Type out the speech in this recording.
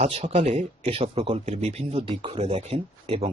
আজ সকালে এসব প্রকল্পের বিভিন্ন দিক ঘুরে দেখেন এবং।